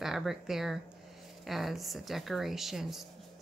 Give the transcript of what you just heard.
Fabric there as decorations.